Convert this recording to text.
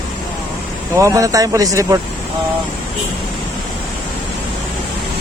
Gawa muna tayong police report. Oo.